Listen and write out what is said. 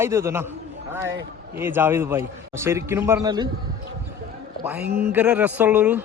ഇത് ഏ ജാവേദ് ഭായ്. ശരിക്കും പറഞ്ഞാൽ ഭയങ്കര രസമുള്ളൊരു